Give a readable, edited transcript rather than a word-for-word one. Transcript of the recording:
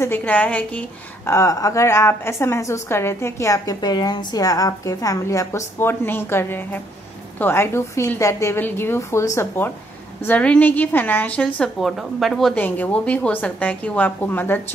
दिख रहा है कि अगर आप ऐसा महसूस कर रहे थे कि आपके पेरेंट्स या आपके फैमिली आपको सपोर्ट नहीं कर रहे हैं, तो I do feel that they will give you full support. ज़रूरी नहीं कि फाइनेंशियल सपोर्ट हो, बट वो देंगे। वो भी हो सकता है कि वो आपको मदद।